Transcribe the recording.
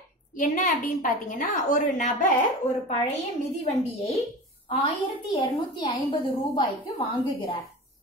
என்ன அப்படின்னு பாத்தீங்கன்னா, ஒரு நபர் ஒரு பழைய மிதிவண்டியை 1250 ரூபாய்க்கு வாங்குகிறார்.